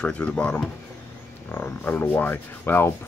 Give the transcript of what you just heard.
Right through the bottom. I don't know why. Well,